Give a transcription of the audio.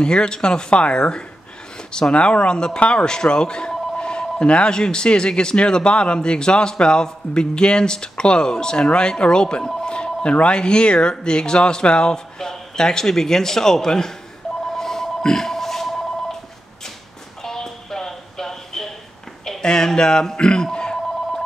Here it's going to fire. So now we're on the power stroke. And now, as you can see, as it gets near the bottom, the exhaust valve begins to close and right or open. And right here, the exhaust valve actually begins to open. And